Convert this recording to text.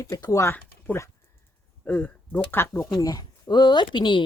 ไปทั่วพู้นล่ะ เออ ดกคักดกนี่ไง เอ้ย ปีนี้